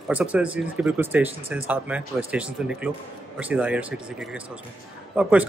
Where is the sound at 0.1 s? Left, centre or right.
Centre.